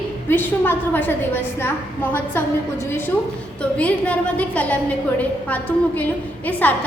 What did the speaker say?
વિશ્વ માતૃભાષા દિવસના મહોત્સવને ઉજવીશું તો વીર નર્મદે કલમને ખોળે માથું મૂકેલું એ સાર્થક.